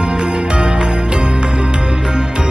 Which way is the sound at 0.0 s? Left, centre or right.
Right.